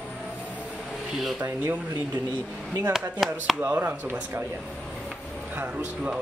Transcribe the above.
Philotaenium lindenii. Ini ngangkatnya harus dua orang sobat sekalian. Harus dua